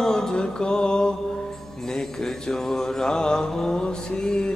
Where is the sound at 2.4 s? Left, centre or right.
Centre.